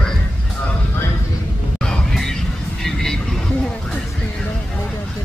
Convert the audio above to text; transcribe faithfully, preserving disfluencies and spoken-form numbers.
I could stand up. Maybe I'll get.